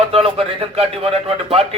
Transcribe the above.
సంవత్సరాలు ఒక ration card ఇవ్వనటువంటి party.